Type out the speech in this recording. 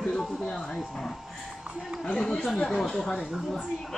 都是这样的，还有什么？还是说叫你给我多发点工资？